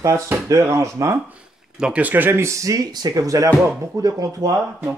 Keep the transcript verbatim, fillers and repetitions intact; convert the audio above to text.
Espace de rangement. Donc, ce que j'aime ici, c'est que vous allez avoir beaucoup de comptoirs. Donc,